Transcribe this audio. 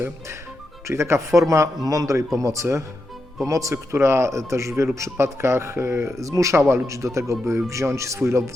Czyli taka forma mądrej pomocy, pomocy, która też w wielu przypadkach zmuszała ludzi do tego, by wziąć swój